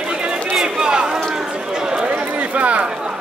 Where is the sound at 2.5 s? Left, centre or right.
Right.